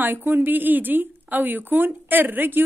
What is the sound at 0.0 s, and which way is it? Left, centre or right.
Speech, right.